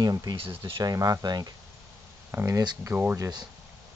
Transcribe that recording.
Pieces to shame, I think. I mean, it's gorgeous.